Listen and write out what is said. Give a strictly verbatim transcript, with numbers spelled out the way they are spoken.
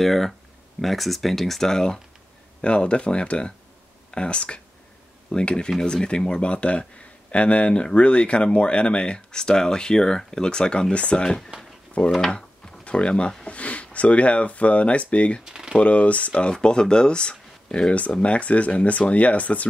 There, Max's painting style. Yeah, I'll definitely have to ask Lincoln if he knows anything more about that. And then really kind of more anime style here, it looks like on this side for uh, Toriyama. So we have uh, nice big photos of both of those. Here's of Max's and this one. Yes, that's